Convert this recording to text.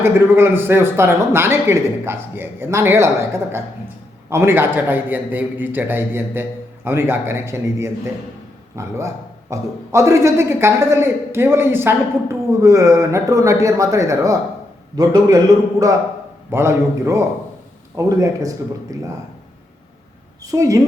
ದ್ರವ್ಯಗಳನ್ನು ಸೇವಿಸ್ತಾರೆ ಅನ್ನೋದು ನಾನೇ ಕೇಳಿದ್ದೀನಿ ಖಾಸಗಿಯಾಗಿ. ನಾನು ಹೇಳಲ್ಲ, ಯಾಕಂದ್ರೆ ಅವನಿಗೆ ಆ ಚಟ ಇದೆಯಂತೆ, ಇವನಿಗೆ ಈ ಚಟ ಇದೆಯಂತೆ, ಅವನಿಗೆ ಆ ಕನೆಕ್ಷನ್ ಇದೆಯಂತೆ ಅಲ್ವಾ? ಅದ್ರ ಜೊತೆಗೆ ಕನ್ನಡದಲ್ಲಿ ಕೇವಲ ಈ ಸಣ್ಣ ಪುಟ್ಟ ನಟರು ನಟಿಯರು ಮಾತ್ರ ಇದ್ದಾರೋ, ದೊಡ್ಡವರು ಎಲ್ಲರೂ ಕೂಡ ಭಾಳ ಯೋಗ್ಯರು, ಅವ್ರದ್ದು ಯಾಕೆ ಹೆಸರು ಬರ್ತಿಲ್ಲ? ಸೊ.